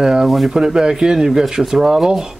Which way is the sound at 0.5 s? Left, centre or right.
Centre.